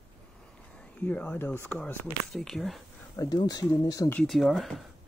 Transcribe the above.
Here are those cars with figure. I don't see the Nissan GTR.